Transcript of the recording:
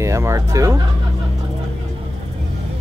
MR2.